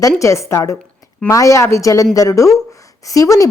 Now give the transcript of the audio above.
చేస్తాడు. మాయావి జలంధరుడు శివుని.